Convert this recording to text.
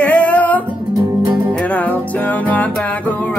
And I'll turn right back around.